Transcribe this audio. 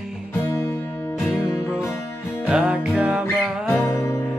तिम्रो आँखामा।